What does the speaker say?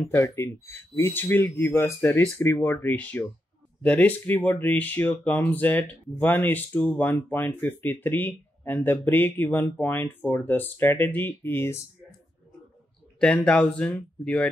13, which will give us the risk reward ratio. The risk reward ratio comes at 1:1.53, and the break even point for the strategy is 10,000 divided